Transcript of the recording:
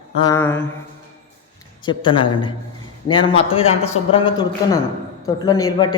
చెప్తున్నానండి. నేను మొత్తం ఇదంతా శుభ్రంగా తుడుతున్నాను. తొట్టులో నీళ్ళు పట్టి.